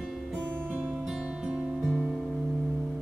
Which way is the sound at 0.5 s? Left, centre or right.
Right.